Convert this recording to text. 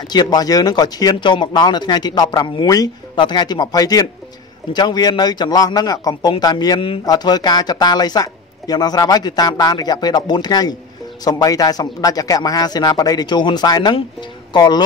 ជាតិរបស់យើងនឹងក៏ឈានចូលមកដល់នៅថ្ងៃទី16ដល់ថ្ងៃទី20ទៀត។ អញ្ចឹងវានៅចន្លោះហ្នឹងកំពុងតែមានធ្វើការចតាឡីស័ក យ៉ាងនឹងស្រាប់ហើយ គឺតាមដានរយៈពេល14ថ្ងៃ សំបីតែសម្ដេចអគ្គមហាសេនាបតីតេជោហ៊ុនសែនហ្នឹងក៏